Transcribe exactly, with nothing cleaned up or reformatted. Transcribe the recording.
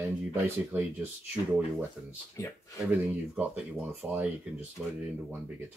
And you basically just shoot all your weapons. Yep. Everything you've got that you want to fire, you can just load it into one big attack.